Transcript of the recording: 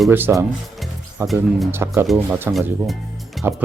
노벨상 받은 작가도 마찬가지고.